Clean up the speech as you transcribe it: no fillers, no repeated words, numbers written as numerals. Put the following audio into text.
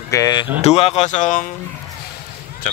Oke, 2-0.